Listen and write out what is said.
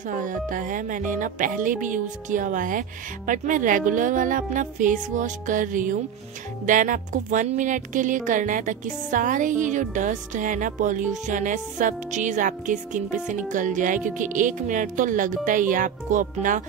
आ जाता है। मैंने ना पहले भी यूज़ किया हुआ है, बट मैं रेगुलर वाला अपना फेस वॉश कर रही हूँ। Then आपको 1 मिनट के लिए करना है ताकि सारे ही जो डस्ट है ना, पॉल्यूशन है, सब चीज़ आपके स्किन पे से निकल जाए, क्योंकि 1 मिनट तो लगता ही है आपको अपना।